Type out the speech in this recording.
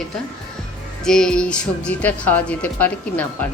এটা যে এই সবজিটা খাওয়া যেতে পারে কি না পারে।